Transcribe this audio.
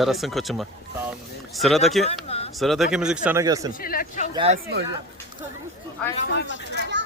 Yarasın koçuma. Sıradaki müzik sana gelsin. Gelsin hocam.